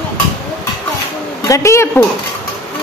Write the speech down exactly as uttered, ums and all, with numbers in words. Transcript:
గట్టి చెప్పు.